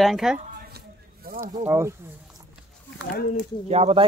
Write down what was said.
Tank है और क्या बताए।